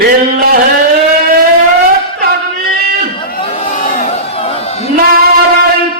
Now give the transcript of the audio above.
লিল্লাহে তাকবীর, নারায়ে।